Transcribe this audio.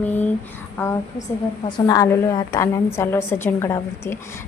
मी ठोसेघरपासून आलेलो आहे आता आणि आम्ही चाललो आहे सज्जनगडावरती.